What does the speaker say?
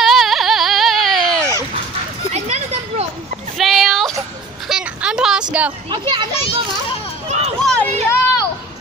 And none of them broke. Fail. And unpause, go. Okay, I'm gonna go. Whoa!